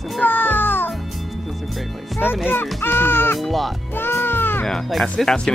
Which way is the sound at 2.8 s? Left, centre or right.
Left.